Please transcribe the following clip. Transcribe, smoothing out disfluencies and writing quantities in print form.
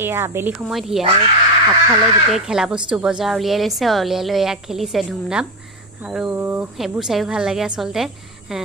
এয়া আবেলি সময়ত হিয়াই আগফালে গোটেই খেলা বস্তু বজাৰ উলিয়াই লৈছে, উলিয়াই লৈ এয়া খেলিছে ধুমধাম। আৰু সেইবোৰ চায়ো ভাল লাগে আচলতে।